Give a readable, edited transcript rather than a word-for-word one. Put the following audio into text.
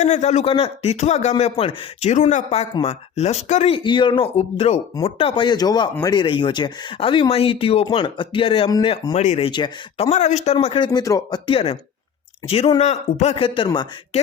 તાલુકાના તીથવા ગામે પણ જીરુના પાકમાં લશ્કરી ઈયળનો ઉપદ્રવ મોટા પાયે જોવા મળી રહ્યો છે. આવી માહિતીઓ પણ અત્યારે અમને મળી રહી છે. તમારા વિસ્તારમાં ખેડૂત મિત્રો, અત્યારે જીરુના ઊભા ખેતરમાં કે